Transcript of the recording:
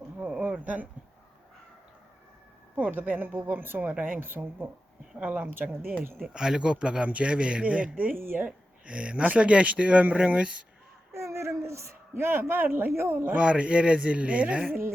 Oradan orada benim babam sonra en son bu alamcanı verdi. Ali Goplak amcaya verdi. Verdi ya. Nasıl geçti ömrünüz? Ömrümüz ya varla yola. Var Erezilli'yle. Erezilli.